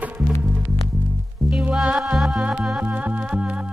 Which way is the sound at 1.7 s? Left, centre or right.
Centre.